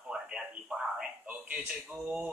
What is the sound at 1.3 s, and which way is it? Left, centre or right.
Speech, right.